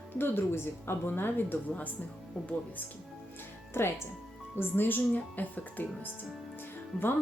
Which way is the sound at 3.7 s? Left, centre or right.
Left.